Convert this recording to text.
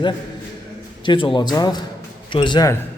Gec olacaq. Gözəl.